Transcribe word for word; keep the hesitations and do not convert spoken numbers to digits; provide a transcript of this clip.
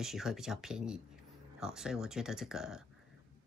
也许会比较便宜。好，所以我觉得这个。